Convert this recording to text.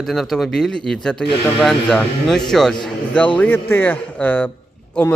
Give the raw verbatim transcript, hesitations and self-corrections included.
Один автомобіль, і це Toyota Venza. Ну що ж, залити е,